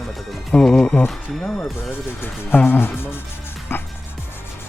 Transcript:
പറ്റത്തുള്ളൂ. ഓ ഓ ഓ ചിങ്ങാൻ കുഴപ്പമില്ല, അതൊക്കെ തേച്ച് വെച്ച് ആ.